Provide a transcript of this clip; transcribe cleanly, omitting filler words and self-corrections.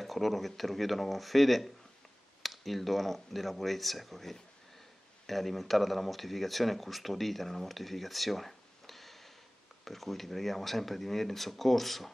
A coloro che te lo chiedono con fede il dono della purezza, ecco, che è alimentata dalla mortificazione e custodita nella mortificazione. Per cui ti preghiamo sempre di venire in soccorso.